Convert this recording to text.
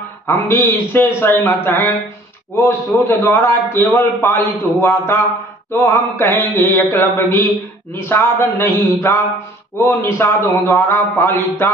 हम भी इससे सहमत हैं। वो सूत द्वारा केवल पालित हुआ था, तो हम कहेंगे एकलव्य भी निषाद नहीं था, वो निषादों द्वारा पालित था।